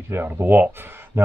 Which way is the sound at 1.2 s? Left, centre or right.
Right.